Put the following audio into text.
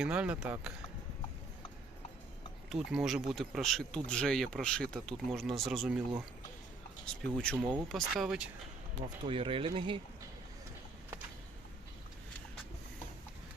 Оригінально так. Тут може бути прошито, тут вже є прошита, тут можна зрозумілу співучу мову поставити. В авто є релінги.